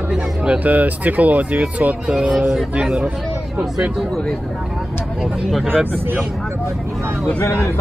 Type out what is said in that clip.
Это стекло 900 динаров.